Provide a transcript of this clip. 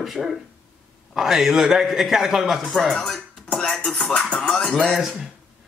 Shirt. Hey, look, that it kind of caught me by surprise. Last.